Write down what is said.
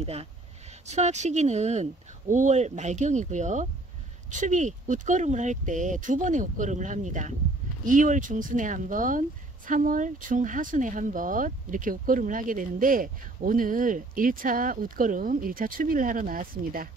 수확 시기는 5월 말경이고요. 추비 웃거름을 할 때 두 번의 웃거름을 합니다. 2월 중순에 한 번, 3월 중하순에 한 번 이렇게 웃거름을 하게 되는데 오늘 1차 웃거름, 1차 추비를 하러 나왔습니다.